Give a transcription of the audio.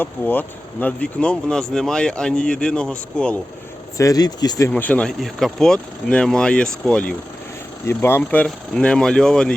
Капот. Над вікном в нас немає ані єдиного сколу. Це рідкість в тих машинах. І капот не має сколів. І бампер не мальований.